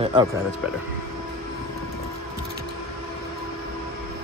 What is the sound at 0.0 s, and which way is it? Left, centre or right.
Speech, centre.